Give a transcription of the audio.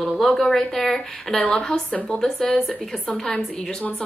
Little logo right there, and I love how simple this is because sometimes you just want